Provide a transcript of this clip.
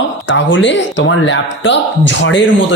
তাহলে তোমার ল্যাপটপ ঝড়ের মতো।